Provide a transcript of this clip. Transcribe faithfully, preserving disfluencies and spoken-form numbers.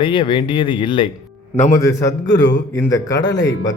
வேண்டியது இல்லை. நமது சத்குரு இந்த கடலை.